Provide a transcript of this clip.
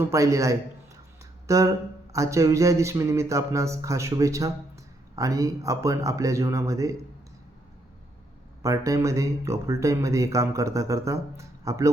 पाहिलेला आहे. तर आजच्या विजयादशमीनिमित्त आपणास खास शुभेच्छा आणि आपण आपल्या जीवनामध्ये पार्ट टाईममध्ये किंवा फुल टाईममध्ये हे काम करता करता आपलं.